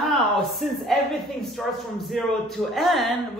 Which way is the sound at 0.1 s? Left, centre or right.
Centre.